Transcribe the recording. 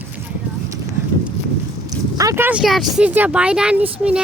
Arkadaşlar, sizce bayrağın ismi ne?